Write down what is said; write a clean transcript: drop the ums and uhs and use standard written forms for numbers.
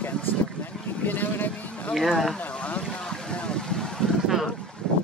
Against them. You know what I mean? Oh, Yeah. No, I'm not. No. Huh.